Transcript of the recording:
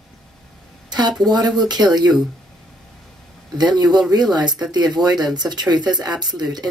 Tap water will kill you. Then you will realize that the avoidance of truth is absolute.